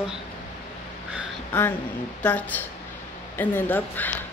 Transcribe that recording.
And that ended up.